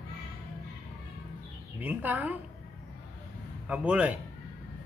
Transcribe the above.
Bintang? Nggak boleh.